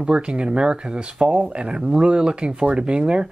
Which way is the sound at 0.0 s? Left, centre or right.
Right.